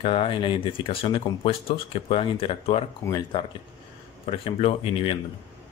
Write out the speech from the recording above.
En la identificación de compuestos que puedan interactuar con el target, por ejemplo, inhibiéndolo.